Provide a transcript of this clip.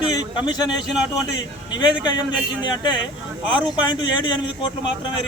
Commission వేసినటువంటి నివేదిక ఏం తెలిసింది అంటే 6.78 కోట్లు మాత్రమే.